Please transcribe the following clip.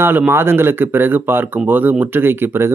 4 மாதங்களுக்கு பிறகு பார்க்கும்போது முற்றுகைக்கு பிறகு.